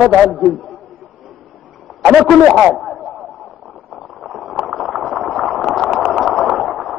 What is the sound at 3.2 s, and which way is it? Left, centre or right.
Radio, left.